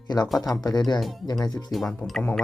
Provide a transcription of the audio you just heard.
เราก็ทำไปเรื่อยๆ ยังไง 14 วันผมก็มองว่า